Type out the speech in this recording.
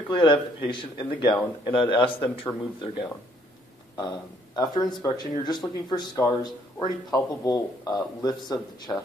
Typically, I'd have the patient in the gown, and I'd ask them to remove their gown. After inspection, you're just looking for scars or any palpable lifts of the chest.